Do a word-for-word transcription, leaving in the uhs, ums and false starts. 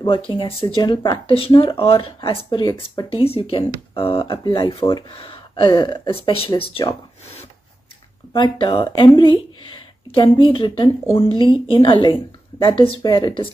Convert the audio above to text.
Working as a general practitioner, or as per your expertise, you can uh, apply for a, a specialist job. But uh, E M R I can be written only in Al Ain. That is where it is.